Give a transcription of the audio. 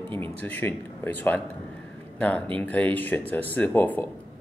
匿名资讯回传。那您可以选择是或否。